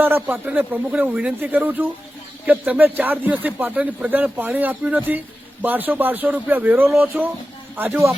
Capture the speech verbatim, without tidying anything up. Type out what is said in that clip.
પાટણના પ્રમુખને હું વિનંતી કરું છું કે તમે ચાર દિવસથી પાટણની પ્રજાને પાણી આપ્યું નથી, બારસો બારસો રૂપિયા વેરો લો છો. આજે હું.